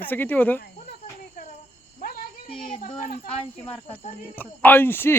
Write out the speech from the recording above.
किती होतं? ती दोन 80 मार्काचं आणि एक 80.